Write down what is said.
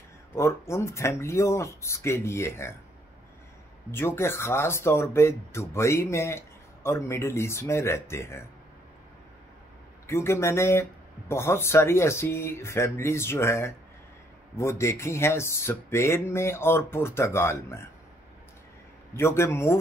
और उन फैमिलियों के लिए है जो कि ख़ास तौर पे दुबई में और मिडल ईस्ट में रहते हैं, क्योंकि मैंने बहुत सारी ऐसी फैमिलीज़ जो हैं वो देखी हैं स्पेन में और पुर्तगाल में, जो कि मूव।